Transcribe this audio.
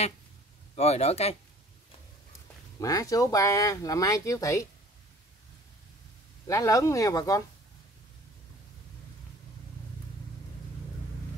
Rồi đổi cây. Mã số 3 là mai chiếu thủy. Lá lớn nha bà con.